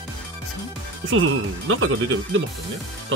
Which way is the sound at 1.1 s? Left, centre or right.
Right.